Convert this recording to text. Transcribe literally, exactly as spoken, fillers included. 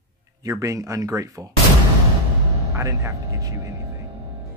You're being ungrateful. I didn't have to get you anything.